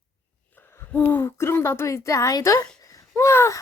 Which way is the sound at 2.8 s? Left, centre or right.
Left.